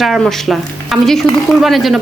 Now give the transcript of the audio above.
মশলা। আমি যে শুধু কোরবানির জন্য।